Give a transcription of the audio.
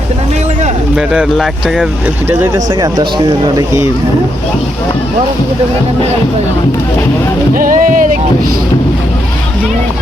Better lakh টাকার পিঠা যাইতেছে গা, 10 কেজি কি?